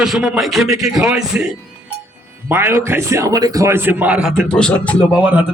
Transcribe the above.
সময় মাইখে মেখে খাওয়াইছে, মায়ও খাইছে, আমারে খাওয়াইছে। মার হাতের প্রসাদ ছিল, বাবার হাতের।